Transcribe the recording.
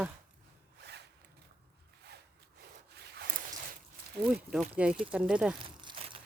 อุ้ย ดอกใหญ่คือกันเด้อจ้ะ